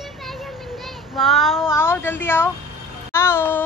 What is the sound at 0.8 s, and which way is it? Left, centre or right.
Child singing, centre.